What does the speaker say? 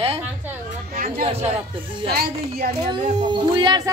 বুইয়ার।